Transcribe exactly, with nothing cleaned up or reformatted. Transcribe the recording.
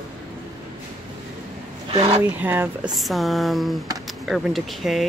Then we have some Urban Decay.